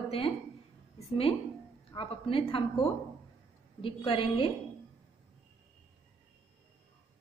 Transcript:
होते हैं। इसमें आप अपने थंब को डिप करेंगे।